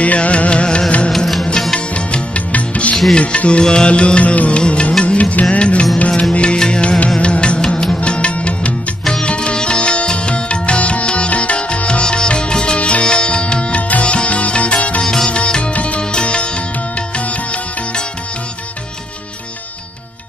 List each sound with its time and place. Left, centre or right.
0.0 s music: left
1.1 s music: centre
2.0 s music: left
2.5 s music: left
3.2 s music: left
8.0 s music: left
12.7 s music: left
13.0 s music: left
13.7 s music: left
14.0 s music: left
16.0 s music: left